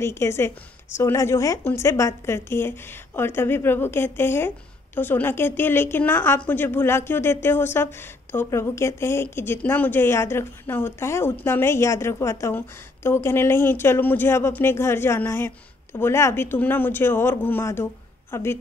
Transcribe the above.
तरीके से सोना जो है उनसे बात करती है। और तभी प्रभु कहते हैं, तो सोना कहती है लेकिन ना आप मुझे भुला क्यों देते हो सब। तो प्रभु कहते हैं कि जितना मुझे याद रखवाना होता है उतना मैं याद रखवाता हूँ। तो वो कहने नहीं चलो मुझे अब अपने घर जाना है। तो बोला अभी तुम ना मुझे और घुमा दो, अभी।